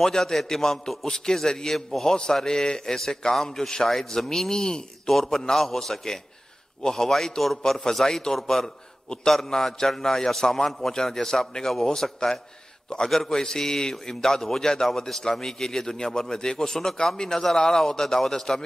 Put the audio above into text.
हो जाता है एहतमाम, तो उसके ज़रिए बहुत सारे ऐसे काम जो शायद ज़मीनी तौर पर ना हो सकें, वो हवाई तौर पर, फ़ज़ाई तौर पर उतरना, चढ़ना या सामान पहुंचाना, जैसा आपने कहा वो हो सकता है। तो अगर कोई ऐसी इमदाद हो जाए दावत इस्लामी के लिए दुनिया भर में, देखो सुनो काम भी नज़र आ रहा होता है दावत इस्लामी।